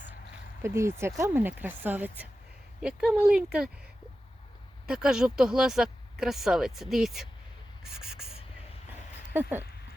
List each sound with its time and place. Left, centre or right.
0.6 s speech: centre
4.9 s speech: centre
9.3 s speech: centre